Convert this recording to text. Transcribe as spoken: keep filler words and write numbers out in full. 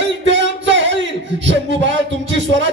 ते आमचं होईल. शंभू बाळ, तुमची स्वराज्य.